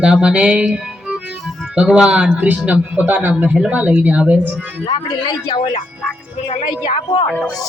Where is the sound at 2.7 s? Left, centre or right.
Right.